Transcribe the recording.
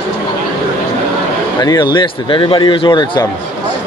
I need a list of everybody who's ordered some.